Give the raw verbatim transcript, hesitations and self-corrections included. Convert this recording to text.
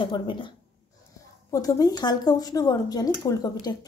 করবে না। প্রথমেই হালকা উষ্ণ গরম জলে ফুলকপিটা একটু।